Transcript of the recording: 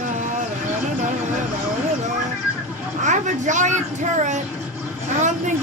I have a giant turret. I don't think.